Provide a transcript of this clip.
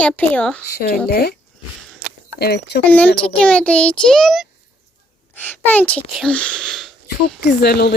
Yapıyor. Şöyle. Evet, çok Annem güzel oluyor. çekemediği için ben çekiyorum. Çok güzel oluyor.